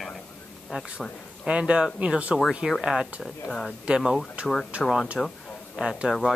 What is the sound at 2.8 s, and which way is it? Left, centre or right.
Speech, centre.